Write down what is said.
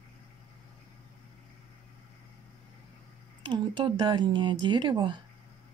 Вон то дальнее дерево.